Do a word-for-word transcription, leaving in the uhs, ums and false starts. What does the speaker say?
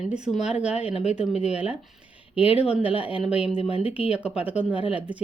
సుమారుగా ఎనభై తొమ్మిది వేల ఏడు వందల ఎనభై ఎనిమిది మందికి ఈ యొక్క పథకం ద్వారా లబ్ధి.